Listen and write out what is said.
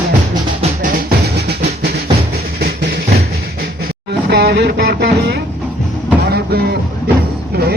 পরপরই ডিসপ্লে।